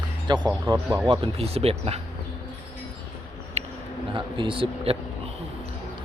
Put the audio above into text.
เจ้าของรถบอกว่าเป็น P11 นะ นะฮะ P11